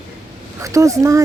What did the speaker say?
Хто знає.